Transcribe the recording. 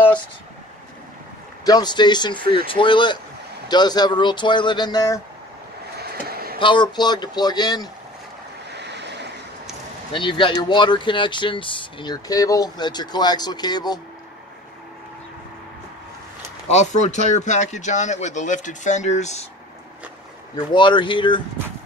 Dump station for your toilet. Does have a real toilet in there. Power plug to plug in. Then you've got your water connections and your cable. That's your coaxial cable. Off-road tire package on it with the lifted fenders. Your water heater.